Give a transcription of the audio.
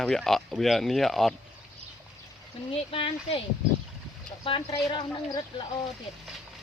វាអត់វានេះអត់ មិនងាយបានទេបើបានត្រីរស់នឹងរឹតល្អទៀត។